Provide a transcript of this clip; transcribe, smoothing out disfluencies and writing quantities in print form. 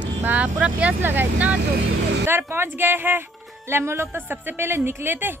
पूरा प्यास लगा इतना। जो घर पहुंच गए हैं। लेमो लोग तो सबसे पहले निकले थे।